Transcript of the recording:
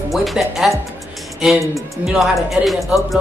With the app and you know how to edit and upload.